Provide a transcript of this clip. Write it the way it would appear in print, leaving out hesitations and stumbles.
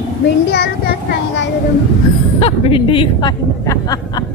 भिंडी आलू प्याज खाएंगे गाइस हम। भिंडी खाएंगे।